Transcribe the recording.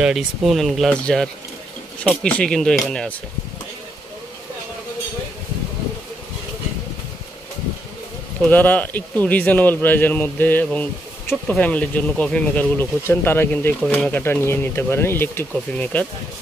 Spoon and glass jar সব কিছুই কিন্তু এখানে আছে। তো যারা একটু রিজনেবল প্রাইসের মধ্যে এবং ছোট্ট ফ্যামিলির জন্য কফি মেকারগুলো খুঁজছেন, তারা কিন্তু এই কফি মেকারটা নিয়ে নিতে পারেন, electric coffee maker.